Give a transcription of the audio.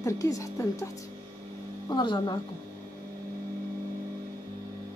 التركيز حتى لتحت ونرجع معكم.